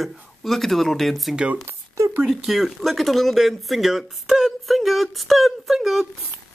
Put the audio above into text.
Look at the little dancing goats. They're pretty cute. Look at the little dancing goats. Dancing goats, dancing goats.